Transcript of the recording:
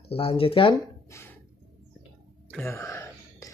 Lanjutkan. Nah.